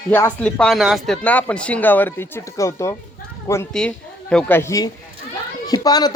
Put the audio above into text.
ही असली पानं असतात ना, आपण शिंगावरती चिटकवतो. कोणती? हे का ही पानं.